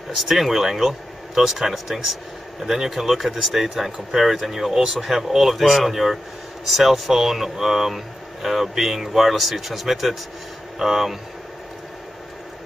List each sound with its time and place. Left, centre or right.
0.1 s speech: centre